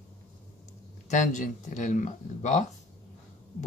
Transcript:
Tangent لل path.